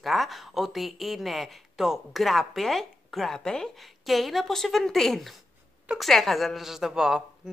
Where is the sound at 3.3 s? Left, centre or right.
Centre.